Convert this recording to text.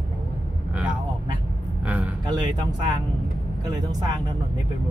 จะเอาออกนะ ก็เลยต้องสร้างถนนนี้เป็น